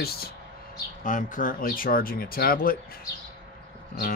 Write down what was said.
I'm currently charging a tablet.